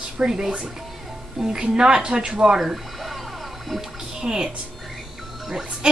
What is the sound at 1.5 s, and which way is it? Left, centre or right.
Speech, right.